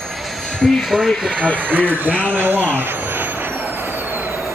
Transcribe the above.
Speed brake up, gear down and locked.